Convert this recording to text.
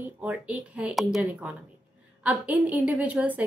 और एक है इंडियन इकोनॉमी। अब इन इंडिविजुअल।